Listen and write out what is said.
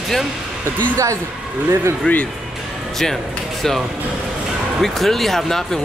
Gym, but these guys live and breathe gym. So we clearly have not been.